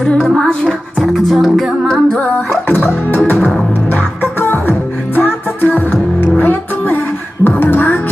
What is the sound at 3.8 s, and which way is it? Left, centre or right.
Music, left.